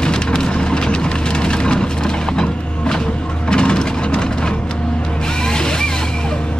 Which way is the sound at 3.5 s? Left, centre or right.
Left.